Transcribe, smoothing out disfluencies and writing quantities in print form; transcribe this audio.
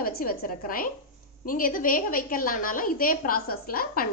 வச்சிருக்கிறேன். நீங்கள் எது வேக வைக்கலனாலும் இதே ப்ராசஸில் பண்ண.